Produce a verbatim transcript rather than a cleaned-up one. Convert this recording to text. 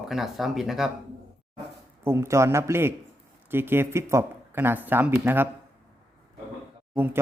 ขนาด สาม บิตนะครับ วงจรนับเลข J K Flip Flop ขนาด สาม บิตนะครับ วงจ